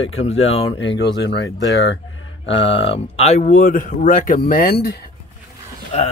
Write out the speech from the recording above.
It comes down and goes in right there. I would recommend